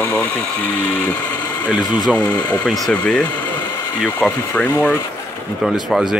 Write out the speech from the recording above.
Ontem que eles usam OpenCV e o Coffee Framework, então eles fazem.